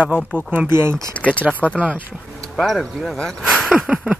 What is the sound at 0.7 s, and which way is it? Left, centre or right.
Speech, right.